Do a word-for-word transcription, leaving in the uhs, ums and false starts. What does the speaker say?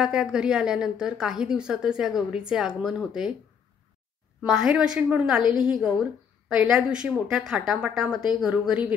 घरी आल्यानंतर काही दिवसातच या गौरीचे आगमन होते. माहेरवाशीण म्हणून आलेली ही गौर पहिल्या दिवशी मोठ्या थाटामाटामध्ये घरोघरी.